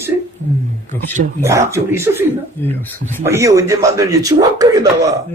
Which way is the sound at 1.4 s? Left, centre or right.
Centre.